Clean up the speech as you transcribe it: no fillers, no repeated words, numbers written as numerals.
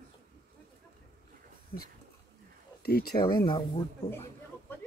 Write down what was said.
There's detail in that wood, but.